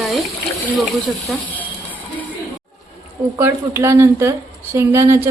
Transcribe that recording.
आहे, तुम्ही बघू शकता. उकड फुटल्यानंतर शेंगदाण्याच्या.